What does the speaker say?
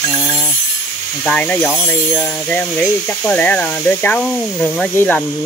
Thằng Tài nó dọn thì theo em nghĩ chắc có lẽ là đứa cháu thường nó chỉ làm.